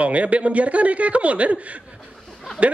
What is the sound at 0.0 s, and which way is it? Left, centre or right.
Speech, right.